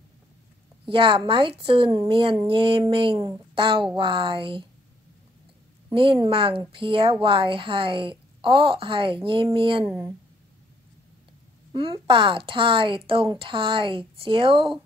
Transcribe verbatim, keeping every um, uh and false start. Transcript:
อย่าไม้จืนเมียนเยเมงเต้าวาย นินมังเพียวายไห้อ้อไห้เยเมียนมป่าไทยตรงไทยเจียว。